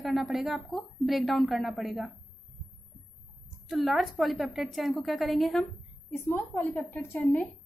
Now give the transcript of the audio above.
करना पड़ेगा, आपको ब्रेक डाउन करना पड़ेगा। तो large polypeptide chain को क्या करेंगे हम, स्मॉल पॉलीपेप्टाइड चैन में।